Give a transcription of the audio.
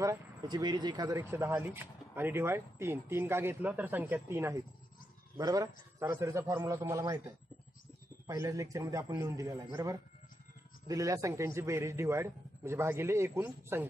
बरोबर. याची बेरीज 1110 आली आणि डिवाइड 3. 3 का घेतलं तर संख्या 3 आहेत, बरोबर. सरासरीचा फॉर्म्युला तुम्हाला माहित आहे, पहिल्याच लेक्चरमध्ये आपण लिहून दिलेला आहे, बरोबर. दिलेल्या संख्यांची बेरीज डिवाइड म्हणजे भागिले एकूण संख्या.